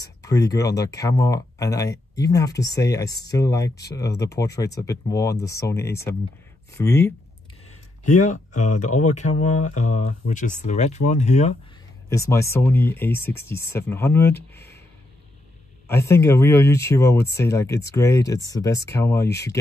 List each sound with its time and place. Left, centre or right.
0.0 s speech: centre
8.2 s speech: left
12.1 s speech: centre
15.9 s speech: centre